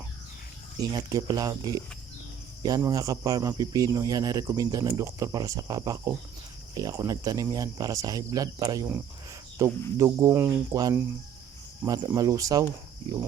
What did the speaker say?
Ingat kayo palagi. Yan mga ka-farm, ang pipino, yan ay rekomenda ng doktor para sa papa ko. Kaya ako nagtanim yan para sa high blood, para yung dugong kwan malusaw yung.